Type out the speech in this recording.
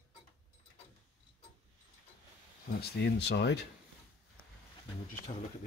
That's the inside. And we'll just have a look at the